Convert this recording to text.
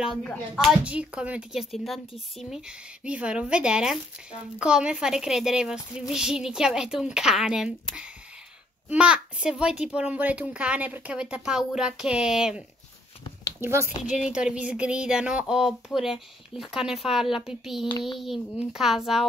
Vlog. Oggi, come avete chiesto in tantissimi, vi farò vedere come fare credere ai vostri vicini che avete un cane. Ma se voi tipo non volete un cane perché avete paura che i vostri genitori vi sgridano oppure il cane fa la pipì in casa.